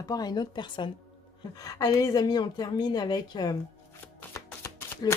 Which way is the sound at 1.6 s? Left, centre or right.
Left.